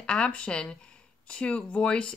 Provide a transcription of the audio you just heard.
Option to voice.